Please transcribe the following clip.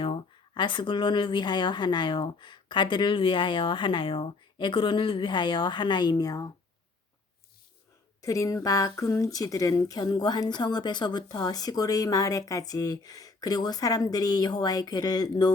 아스글론을 위하여 하나요, 가드를 위하여 하나요, 에그론을 위하여 하나이며 드린 바 금쥐들은 견고한 성읍에서부터 시골의 마을에까지 그리고 사람들이 여호와의 궤를